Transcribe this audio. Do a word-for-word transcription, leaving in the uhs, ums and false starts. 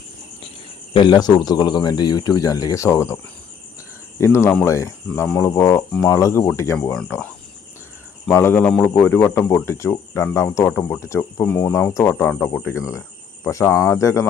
എല്ലാ സുഹൃത്തുക്കൾക്കും എന്റെ യൂട്യൂബ് ചാനലിലേക്ക് സ്വാഗതം. ഇന്ന് നമ്മളെ നമ്മളിപ്പോൾ മുളക് പൊട്ടിക്കാൻ പോവാണ് കേട്ടോ. മുളക് നമ്മളിപ്പോൾ ഒരു വട്ടം പൊട്ടിച്ചു, രണ്ടാമത്തെ വട്ടം പൊട്ടിച്ചു, ഇപ്പോൾ മൂന്നാമത്തെ വട്ടമാണ് കേട്ടോ പൊട്ടിക്കുന്നത്. പക്ഷേ ആദ്യമൊക്കെ.